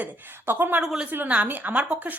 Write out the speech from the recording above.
তখন মারু বলেছিল না, আমি আমার পক্ষে।